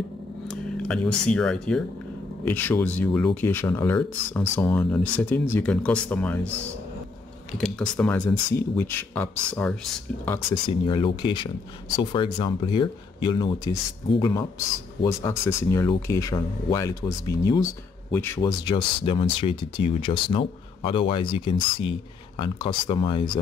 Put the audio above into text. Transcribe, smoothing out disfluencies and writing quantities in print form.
And you'll see right here, it shows you location alerts and so on. And the settings, you can customize. You can customize and see which apps are accessing your location. So for example here, you'll notice Google Maps was accessing your location while it was being used, which was just demonstrated to you just now. Otherwise, you can see and customize.